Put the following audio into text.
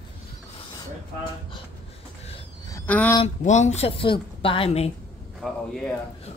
One flew by me. Uh-oh, yeah.